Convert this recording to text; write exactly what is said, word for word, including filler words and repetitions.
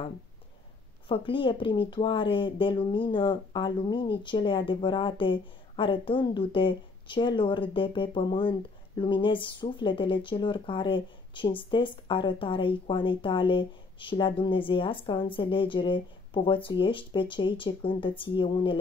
Făclie primitoare de lumină a luminii cele adevărate, arătându-te celor de pe pământ, luminezi sufletele celor care cinstesc arătarea icoanei tale și la dumnezeiasca înțelegere povățuiești pe cei ce cântă ție unele.